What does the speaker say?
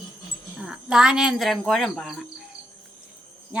ദാനേന്ദ്രൻ കുഴമ്പാണ്.